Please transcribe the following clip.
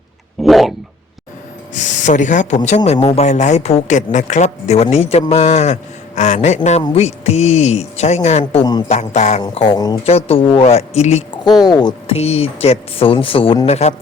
One. สวัสดีครับ ผมช่างใหม่โมบายไลฟ์ภูเก็ตนะครับ เดี๋ยววันนี้จะมาแนะนำวิธีใช้งานปุ่มต่างๆของเจ้าตัว Elico T700 นะครับ